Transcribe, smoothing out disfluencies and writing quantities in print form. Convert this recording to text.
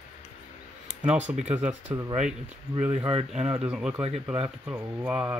And also because that's to the right, it's really hard. I know it doesn't look like it, but I have to put a lot